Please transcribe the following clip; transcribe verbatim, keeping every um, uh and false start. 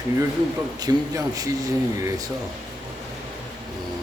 요즘 또 김장 시즌이라서.